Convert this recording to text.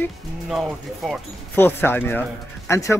No, the fourth. Fourth time, yeah. And tell